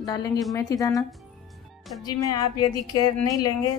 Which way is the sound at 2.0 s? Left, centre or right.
Centre.